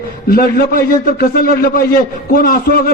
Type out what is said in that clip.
लढलं पाहिजे तर कसं लढलं पाहिजे, कोण असो अगर.